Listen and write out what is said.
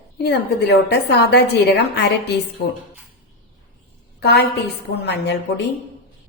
ഇനി നമുക്ക് ഇതിലോട്ട് സാദാ ജീരകം 1/2 ടീസ്പൂൺ, 1/4 ടീസ്പൂൺ മഞ്ഞൾപ്പൊടി,